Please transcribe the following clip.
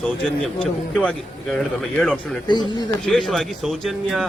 ಸೌಜನ್ಯ ಮುಖ್ಯವಾಗಿ ಈಗ ಹೇಳಿದ್ರಲ್ಲ, 7 ಅಂಶಗಳು, ವಿಶೇಷವಾಗಿ ಸೌಜನ್ಯ.